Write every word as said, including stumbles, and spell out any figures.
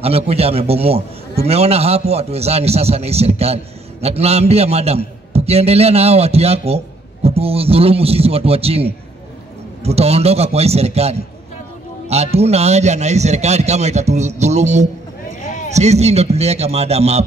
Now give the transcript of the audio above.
Amekuja amebomoa. Tumeona hapo hatuwezani sasa na hii serikali, na tunaambia madam, tukiendelea na hao watu yako kutudhulumu sisi watu wa chini, tutaondoka kwa hii serikali. Hatuna haja na hii serikali kama itatudhulumu sisi. Ndio tuliweka madam hapa.